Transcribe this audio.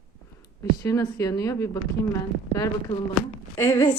Işığı nasıl yanıyor? Bir bakayım ben. Ver bakalım bana. Evet.